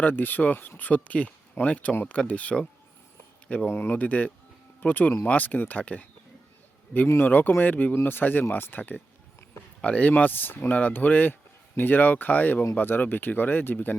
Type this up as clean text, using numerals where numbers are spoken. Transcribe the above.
দৃশ্য সত্যি অনেক চমৎকার দৃশ্য এবং নদীতে প্রচুর মাছ কিন্তু থাকে, বিভিন্ন রকমের বিভিন্ন সাইজের মাছ থাকে। আর এই মাছ ওনারা ধরে নিজেরাও খায় এবং বাজারেও বিক্রি করে, জীবিকা।